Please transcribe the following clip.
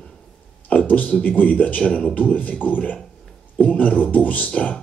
Al posto di guida c'erano due figure, una robusta.